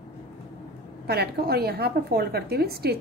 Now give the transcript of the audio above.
पलट कर और यहाँ पर फोल्ड करते हुए स्टिच।